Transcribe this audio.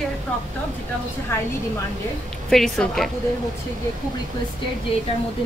Crop top, যেটা হচ্ছে highly demanded. ফেরি সিল্কের। আপুদের হচ্ছে গিয়ে খুব রিকোয়েস্টেড যে এটার মধ্যে।